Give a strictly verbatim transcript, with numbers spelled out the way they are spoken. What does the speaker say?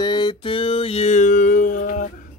To you.